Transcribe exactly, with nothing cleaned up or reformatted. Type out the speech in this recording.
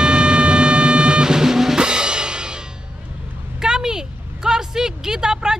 Kami, Korsik Gita.